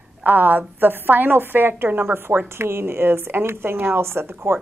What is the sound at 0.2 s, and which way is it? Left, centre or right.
A woman's voice, right.